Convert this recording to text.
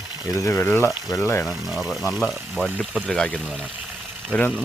ഇത് വെള്ളയാണ്, നല്ല വലിപ്പത്തിൽ കായ്ക്കുന്നതാണ്. ഒരു.